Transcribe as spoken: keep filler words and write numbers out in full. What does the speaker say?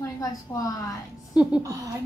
twenty-five squats. Oh, I